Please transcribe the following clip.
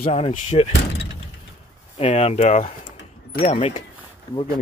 On and shit. And yeah, we're gonna